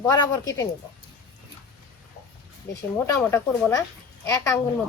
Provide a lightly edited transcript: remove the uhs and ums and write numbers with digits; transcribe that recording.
বরাবর কেটে নেব, বেশি মোটা মোটা করব না, এক আঙ্গুল মতো।